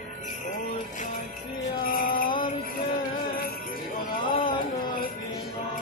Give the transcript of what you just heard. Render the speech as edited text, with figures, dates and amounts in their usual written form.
Ως αξιάρχε των ανωδυνών.